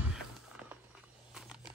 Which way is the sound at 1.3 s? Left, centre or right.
Centre.